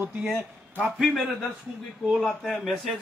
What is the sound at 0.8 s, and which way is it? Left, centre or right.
Speech, centre.